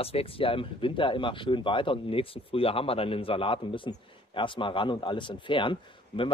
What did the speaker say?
Das wächst ja im Winter immer schön weiter und im nächsten Frühjahr haben wir dann den Salat und müssen erstmal ran und alles entfernen. Und wenn wir